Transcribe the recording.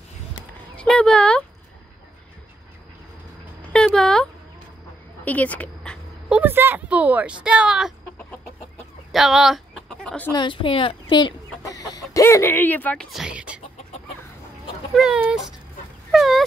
Snowball. Snowball. He gets. What was that for? Stella. Stella. Also known as Peanut. Penny, if I could say it. Rest. Rest.